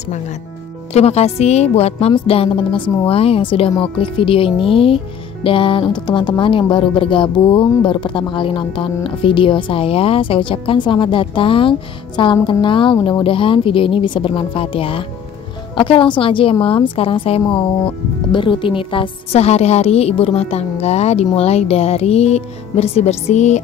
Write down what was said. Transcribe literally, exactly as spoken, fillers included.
Semangat. Terima kasih buat Mams dan teman-teman semua yang sudah mau klik video ini. Dan untuk teman-teman yang baru bergabung, baru pertama kali nonton video saya, saya ucapkan selamat datang, salam kenal, mudah-mudahan video ini bisa bermanfaat ya. Oke, langsung aja ya Mams, sekarang saya mau berrutinitas sehari-hari ibu rumah tangga, dimulai dari bersih-bersih.